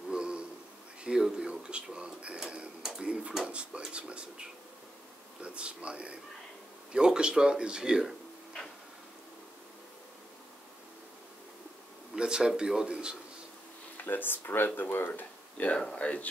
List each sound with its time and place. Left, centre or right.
0.1 s a sound: centre
1.0 s speech: centre
12.2 s speech: centre
14.0 s speech: left
15.5 s speech: left